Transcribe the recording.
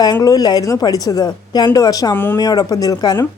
ബാംഗ്ലൂരിലായിരുന്നു പഠിച്ചത്. 2 വർഷം അമ്മൂമ്മയോടൊപ്പം നിൽക്കാനും.